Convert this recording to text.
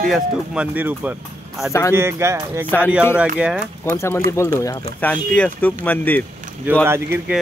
स्तूप मंदिर ऊपर। देखिए एक गाड़ी और आ गया है। कौन सा मंदिर बोल दो यहाँ पे? शांति स्तूप मंदिर जो राजगीर के।